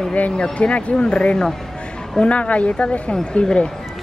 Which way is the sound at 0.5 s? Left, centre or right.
Left.